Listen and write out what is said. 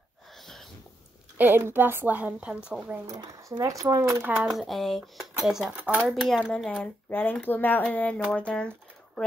In Bethlehem, Pennsylvania. The next one we have is a RBMNN, Reading Blue Mountain and Northern.